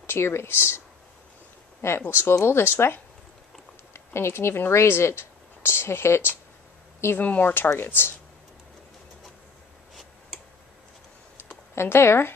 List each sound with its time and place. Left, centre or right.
0.0 s speech: left
3.9 s speech: left
7.2 s speech: left
7.7 s speech: left
11.7 s speech: left